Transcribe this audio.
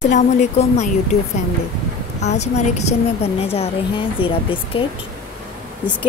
अस्सलामुअलैकुम my YouTube family. आज हमारे किचन में बनने जा रहे हैं ज़ीरा बिस्किट, जिसके